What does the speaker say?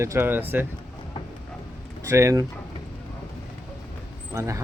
আছে, ট্রেন মানে।